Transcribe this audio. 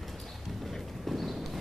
(no speech)